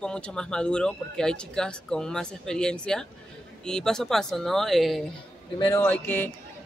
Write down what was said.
Mucho más maduro porque hay chicas con más experiencia y paso a paso, ¿no? Primero hay que